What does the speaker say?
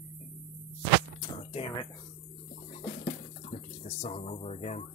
Oh, damn it. I have to do this song over again.